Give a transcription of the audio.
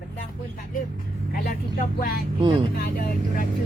Bendang pun tak ada. Kalau kita buat, kita kena ada itu racun.